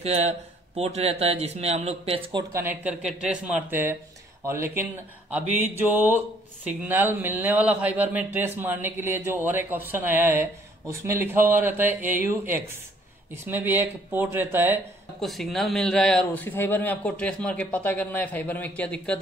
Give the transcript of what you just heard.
Port रहता है जिसमें हम लोग patch cord connect करके ट्रेस मारते हैं। और लेकिन अभी जो सिग्नल मिलने वाला फाइबर में ट्रेस मारने के लिए जो और एक ऑप्शन आया है उसमें लिखा हुआ रहता है AUX। इसमें भी एक पोर्ट रहता है, आपको सिग्नल मिल रहा है और उसी फाइबर में आपको ट्रेस मार के पता करना है फाइबर में क्या दिक्कत।